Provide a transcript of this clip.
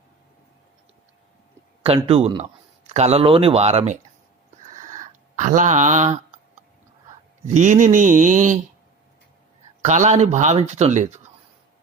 కంటూ ఉన్నాం, కలలోని వారమే. అలా దీనిని కళ అని భావించటం లేదు.